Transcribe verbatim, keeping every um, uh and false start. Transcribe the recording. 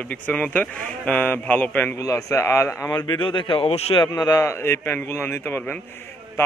ফেব্রিক্সের মধ্যে ভালো প্যান্টগুলো আছে। আর আমার ভিডিও দেখে অবশ্যই আপনারা এই প্যান্টগুলো নিতে পারবেন।